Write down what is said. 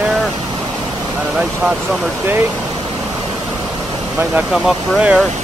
Air on a nice hot summer day. Might not come up for air.